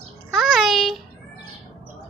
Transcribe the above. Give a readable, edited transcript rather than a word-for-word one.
Hi.